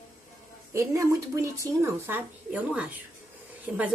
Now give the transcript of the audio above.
Ele não é muito bonitinho não, sabe? Eu não acho. Mas